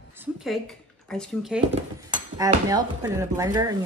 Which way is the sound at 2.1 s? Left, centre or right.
Centre.